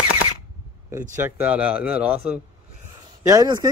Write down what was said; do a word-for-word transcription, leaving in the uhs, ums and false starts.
Hey, check that out. Isn't that awesome? Yeah, I just